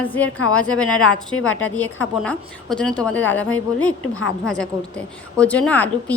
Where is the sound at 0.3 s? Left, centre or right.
Left.